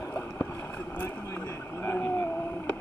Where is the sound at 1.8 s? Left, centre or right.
Left.